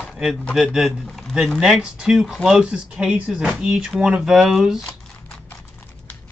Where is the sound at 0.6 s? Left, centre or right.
Centre.